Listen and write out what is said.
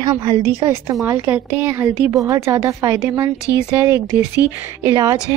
हम हल्दी का इस्तेमाल करते हैं। हल्दी बहुत ज़्यादा फ़ायदेमंद चीज़ है, एक देसी इलाज है।